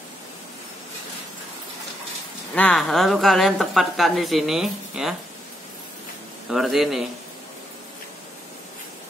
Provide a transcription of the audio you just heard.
Nah, lalu kalian tepatkan di sini ya. Seperti ini.